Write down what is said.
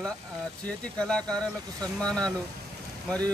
చేతి కళాకారులకు సన్మానాలు మరియు.